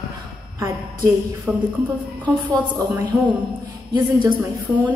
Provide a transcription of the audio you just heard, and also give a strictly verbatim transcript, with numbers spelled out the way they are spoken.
per day from the comfort of my home using just my phone.